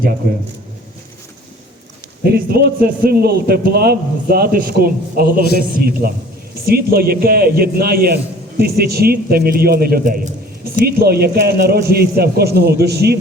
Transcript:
Дякую. Різдво — це символ тепла, затишку, а головне — світла. Світло, яке єднає тисячі та мільйони людей. Світло, яке народжується в кожного в душі.